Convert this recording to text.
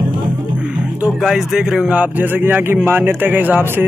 तो गाइस देख रहे होंगे आप, जैसे कि यहाँ की मान्यता के हिसाब से।